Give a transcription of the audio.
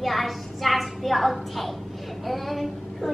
Yeah, that's okay. And then.